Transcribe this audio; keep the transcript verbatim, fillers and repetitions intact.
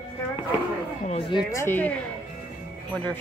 Little U T. Wonder if